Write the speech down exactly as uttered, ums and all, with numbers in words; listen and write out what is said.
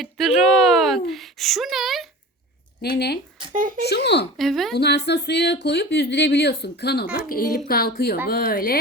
Drone. Şu ne? Ne ne? Şu mu? Evet. Bunu aslında suya koyup yüzdürebiliyorsun. Kano bak, eğilip kalkıyor böyle.